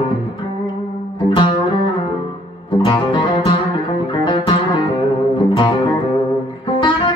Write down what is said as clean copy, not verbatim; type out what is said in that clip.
(no speech)